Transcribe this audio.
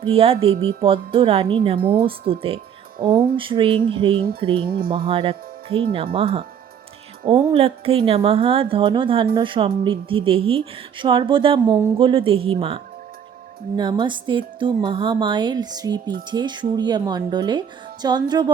প্রিয়া দেবী পদ্মরানী নমোস্তুতে। ওং শ্রীং হ্রিং ক্রিং মহালক্ষ্মী নমঃ। ওং লক্ষ্মী নমঃ। ধনধান্য সমৃদ্ধি দেহি, সর্বদা মঙ্গল দেহি মা। নমস্তেত্তু মহামায়ে শ্রীপীঠে সূর্যমণ্ডলে চন্দ্র।